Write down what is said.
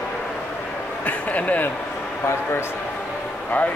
And then vice versa. All right.